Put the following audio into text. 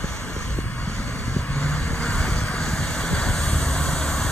(no speech)